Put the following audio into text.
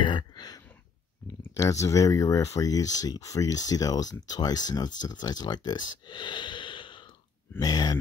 That's very rare for you to see those twice in a synthesizer like this. Man.